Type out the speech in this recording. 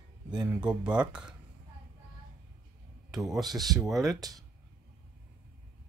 Then go back to OCC wallet.